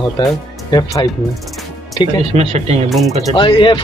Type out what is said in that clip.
होता है F5 में, ठीक है। इसमें सेटिंग है, बूम का सेटिंग। और ये।